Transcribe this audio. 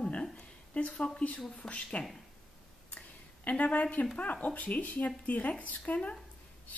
In dit geval kiezen we voor scannen. En daarbij heb je een paar opties. Je hebt direct scannen,